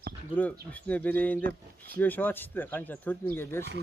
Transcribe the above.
Бирөө үстүнө берейин деп сүйлөшүп атышты, канча, 4000ге берсин.